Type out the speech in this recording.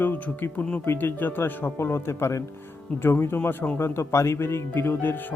ঝুঁকিপূর্ণ বিদেশ যাত্রায় সফল হতে পারেন। জমিজমা সংক্রান্ত পারিবারিক বিরোধের।